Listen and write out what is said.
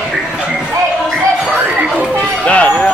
Да.